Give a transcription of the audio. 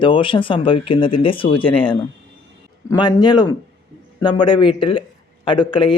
ദോഷം സംഭവിക്കുന്നതിന്റെ സൂചനയാണ്. മഞ്ഞളും നമ്മുടെ വീട്ടിൽ അടുക്കളയിൽ.